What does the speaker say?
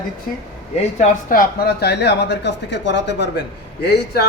দিচ্ছি। এই চার্জটা আপনারা চাইলে আমাদের কাছ থেকে করাতে পারবেন। এই চার্জ।